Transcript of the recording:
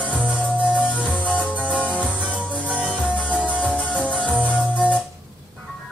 (no speech)